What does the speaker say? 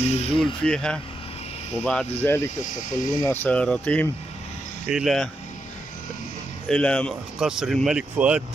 النزول فيها، وبعد ذلك يستقلون سيارتهم إلى قصر الملك فؤاد.